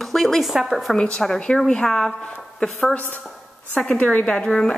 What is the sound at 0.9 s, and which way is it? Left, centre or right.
A woman's voice, centre.